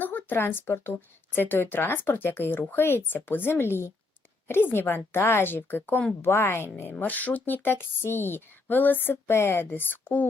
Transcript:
Транспорту – це той транспорт, який рухається по землі. Різні вантажівки, комбайни, маршрутні таксі, велосипеди, скутери.